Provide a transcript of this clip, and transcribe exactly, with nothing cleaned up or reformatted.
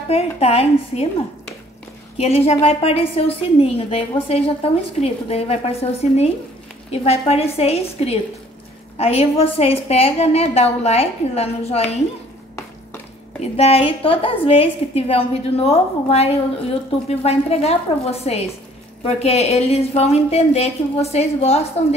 Apertar em cima, que ele já vai aparecer o sininho, daí vocês já estão inscritos, daí vai aparecer o sininho e vai aparecer inscrito. Aí vocês pegam, né, dá o like lá no joinha, e daí todas as vezes que tiver um vídeo novo, vai, o YouTube vai entregar pra vocês, porque eles vão entender que vocês gostam.